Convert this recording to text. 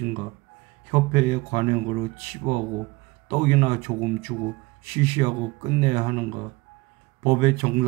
것인가? 협회의 관행으로 치부하고 떡이나 조금 주고 쉬쉬하고 끝내야 하는가? 법의